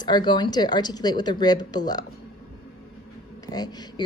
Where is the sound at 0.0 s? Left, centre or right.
Centre.